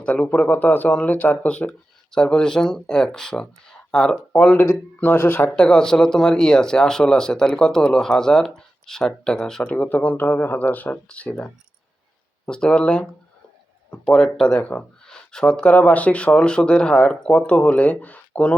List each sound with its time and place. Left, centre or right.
0.0 s a man's voice: centre
0.4 s speech: left
2.1 s speech: centre
4.3 s speech: left
5.5 s speech: centre
9.7 s speech: left
12.5 s speech: centre
14.6 s speech: left
15.0 s a sound: centre
15.7 s speech: left